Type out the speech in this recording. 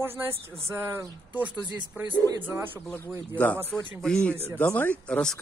Возможность, за то, что здесь происходит, за ваше благое дело. Да. У вас очень большое сердце. Давай.